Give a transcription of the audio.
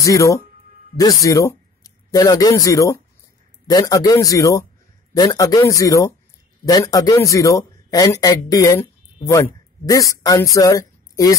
0, this 0, then again 0, then again 0, then again 0, then again 0, and at the end 1. This answer is.